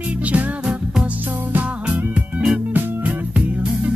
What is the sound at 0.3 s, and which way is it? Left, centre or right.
Music, right.